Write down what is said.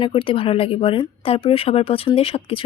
করতে ভালো লাগে বলেন? তারপরে সবার পছন্দের সব কিছু।